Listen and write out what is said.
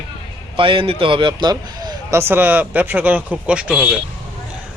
পাইয়ে নিতে হবে আপনার, তাছাড়া ব্যবসা করা খুব কষ্ট হবে।